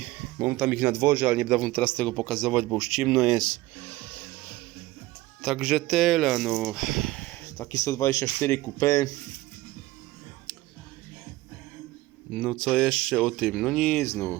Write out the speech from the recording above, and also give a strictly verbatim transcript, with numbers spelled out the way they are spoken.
Mam tam ich na dworze, ale nie będę wam teraz tego pokazywać, bo już ciemno jest. Także tyle, no. Taki sto dwadzieścia cztery Coupé. No co jeszcze o tym? No nic, no.